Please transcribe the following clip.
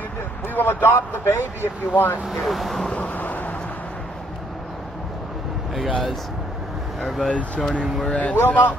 We will adopt the baby if you want to. Hey guys, everybody's joining. We're at You will not.